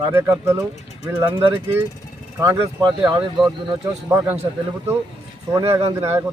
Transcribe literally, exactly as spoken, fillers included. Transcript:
కార్యకర్తలు వీళ్ళందరికీ కాంగ్రెస్ పార్టీ ఆవిర్భావ దినోత్సవ శుభాకాంక్ష తెలుపుతూ సోనియా గాంధీ నాయకత్వం.